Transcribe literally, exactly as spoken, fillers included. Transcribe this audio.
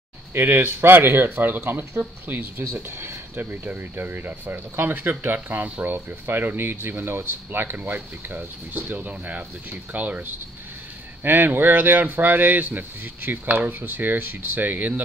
It is Friday here at Fido the Comic Strip. Please visit w w w dot fido the comic strip dot com for all of your Fido needs, even though it's black and white because we still don't have the chief colorist. And where are they on Fridays? And if the chief colorist was here, she'd say in the